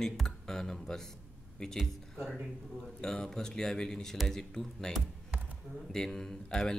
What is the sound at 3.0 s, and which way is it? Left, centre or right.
Speech, centre.